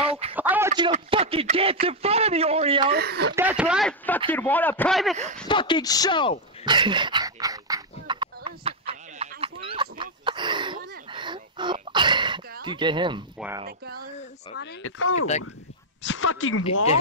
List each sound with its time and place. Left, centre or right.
0.0 s a sound: right
0.4 s speech: centre
2.9 s speech: right
3.3 s a man's voice: centre
5.5 s a man's voice: centre
6.6 s dog: centre
11.1 s throat clearing: centre
12.6 s speech: centre
13.7 s speech: right
14.5 s speech: left